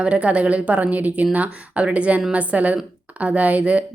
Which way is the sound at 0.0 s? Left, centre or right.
Centre.